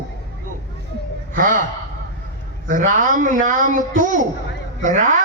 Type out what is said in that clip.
હા, રામ નામ તું. રામ.